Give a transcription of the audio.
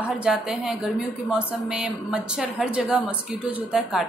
बाहर जाते हैं गर्मियों के मौसम में मच्छर हर जगह मॉस्किटोज होता है, काट।